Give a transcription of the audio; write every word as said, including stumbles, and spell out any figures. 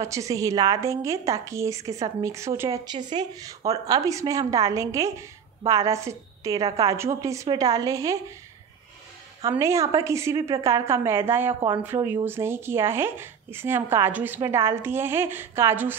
अच्छे से हिला देंगे ताकि ये इसके साथ मिक्स हो जाए अच्छे से। और अब इसमें हम डालेंगे बारह से तेरह काजू हमने इसमें डाले हैं। हमने यहाँ पर किसी भी प्रकार का मैदा या कॉर्नफ्लोर यूज़ नहीं किया है, इसमें हम काजू इसमें डाल दिए हैं। काजू।